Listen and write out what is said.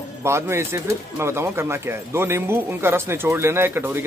बाद में इसे फिर मैं बताऊंगा करना क्या है। 2 नींबू, उनका रस निचोड़ लेना है एक कटोरी के।